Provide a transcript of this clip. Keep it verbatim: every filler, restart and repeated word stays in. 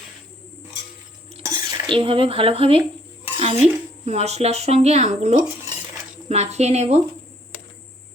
এভাবে ভালোভাবে আমি মশলার সঙ্গে আমগুলো মাখিয়ে নেব।